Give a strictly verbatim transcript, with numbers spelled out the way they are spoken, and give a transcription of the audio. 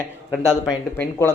ரெண்டாவது பாயிண்ட், பெண் குழந்தை.